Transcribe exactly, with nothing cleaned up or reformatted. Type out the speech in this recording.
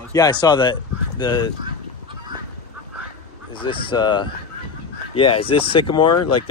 Yeah, I saw that. The, is this, uh, yeah, is this sycamore? Like